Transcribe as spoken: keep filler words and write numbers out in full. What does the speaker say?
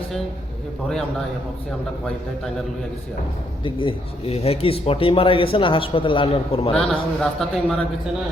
পরে আমরা এ করছি, আমরা খোয়াইতে তাইনার লইয়া গেছি আর। হ্যাঁ, কি স্পটেই মারা গেছে না হাসপাতাল আনার পর মারা গেছে? না না, ওই রাস্তাতেই মারা গেছে না।